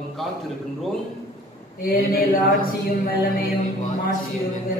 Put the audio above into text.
காத்திருக்கின்றோம். ஏனெனில் ஆட்சியும் வல்லமையும் மாட்சியும்.